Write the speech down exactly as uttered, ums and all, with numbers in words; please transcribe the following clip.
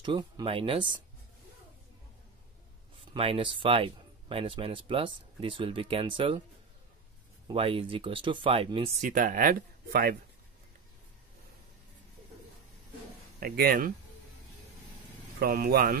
To minus minus five, minus minus plus, this will be cancelled. Y is equals to five, means Sita had five. Again from one.